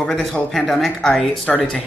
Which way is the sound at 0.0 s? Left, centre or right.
Centre.